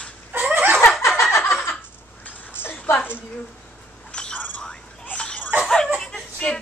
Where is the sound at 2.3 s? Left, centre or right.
Left.